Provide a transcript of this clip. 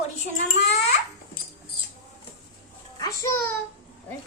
পরিসোনা মা, আসো।